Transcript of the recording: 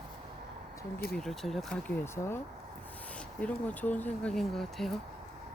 전기비를 절약하기 위해서 이런 건 좋은 생각인 것 같아요.